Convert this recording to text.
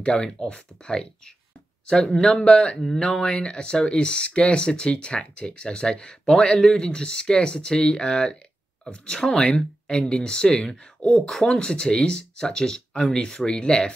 Going off the page. So number 9 is scarcity tactics. So say by alluding to scarcity of time ending soon, or quantities such as only 3 left.